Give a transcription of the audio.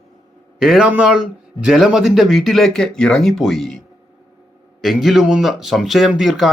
ഏഴാം നാൾ ജലമതിന്റെ വീട്ടിലേക്ക് ഇറങ്ങിപ്പോയി. എങ്കിലുമൊന്ന് സംശയം തീർക്കാൻ.